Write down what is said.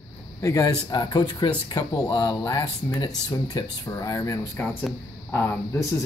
Hey guys, Coach Chris, couple last minute swim tips for Ironman Wisconsin. This is